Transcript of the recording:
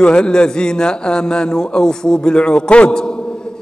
الذين آمنوا أوفوا بالعقود.